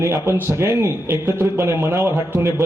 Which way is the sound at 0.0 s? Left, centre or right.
Right.